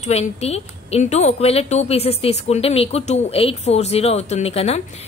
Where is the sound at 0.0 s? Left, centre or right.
Left.